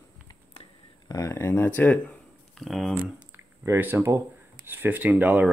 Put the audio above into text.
And that's it. Very simple. It's $15.